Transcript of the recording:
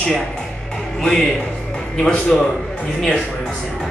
Мы ни во что не вмешиваемся.